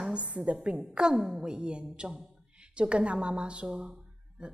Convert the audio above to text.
死的病更为严重，就跟他妈妈说。